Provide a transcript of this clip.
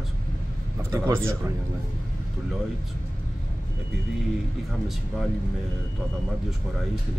Ναυτικός της χρονιάς, ναι. Του Lloyds, επειδή είχαμε συμβάλει με το Αδαμάντιος Χωραΐ στην